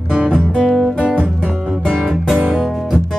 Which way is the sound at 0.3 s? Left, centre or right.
Centre.